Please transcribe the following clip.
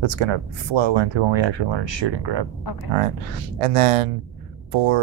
That's going to flow into when we actually learn shooting grip. Okay. All right. And then for